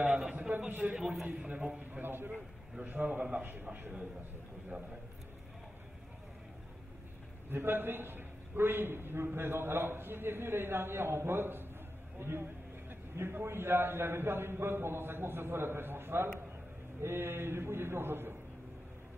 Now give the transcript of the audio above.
Alors, c'est pas Michel Courrier finalement qui présente le cheval, on va le marcher. Marcher, va se poser après. C'est Patrick Cohen qui nous le présente. Alors, qui était venu l'année dernière en botte, et du coup, il avait perdu une botte pendant sa course folle après son cheval, et du coup, il est venu en chaussures.